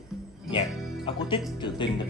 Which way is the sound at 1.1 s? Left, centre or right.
Centre.